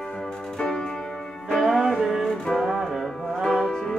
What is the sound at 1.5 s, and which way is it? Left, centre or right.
Music, centre.